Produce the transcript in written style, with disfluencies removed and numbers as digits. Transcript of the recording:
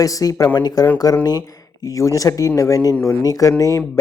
KYC प्रमाणीकरण करणे, योजनेसाठी नव्याने नोंदणी करणे.